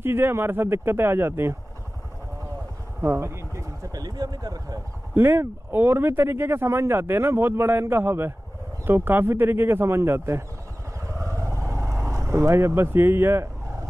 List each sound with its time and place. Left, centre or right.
0.0 s speech: right
3.0 s a sound: right
3.9 s speech: right
5.1 s speech: right
11.1 s vehicle: right
12.0 s speech: right